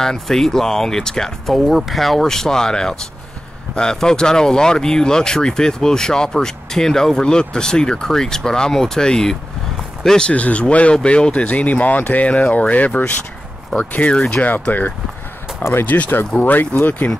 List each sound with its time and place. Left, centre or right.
0.0 s speech: centre
1.7 s speech: centre
10.3 s speech: left
14.7 s speech: left
17.0 s speech: centre